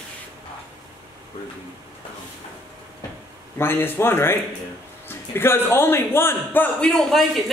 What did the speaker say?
Minus 1, right? Yeah. Because only 1, but we don't like it.